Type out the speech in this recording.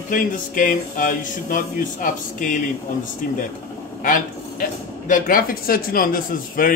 Playing this game, you should not use upscaling on the Steamdeck. And the graphic setting on this is very